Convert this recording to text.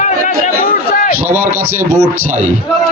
সবার কাছে ভোট চাই।